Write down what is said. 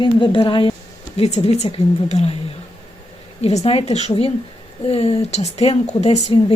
Він вибирає. Дивіться, дивіться, як він вибирає його. І ви знаєте, що він частинку десь він.